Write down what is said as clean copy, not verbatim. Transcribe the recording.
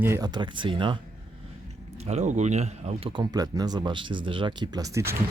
Mniej atrakcyjna, ale ogólnie auto kompletne. Zobaczcie, zderzaki, plastyczki.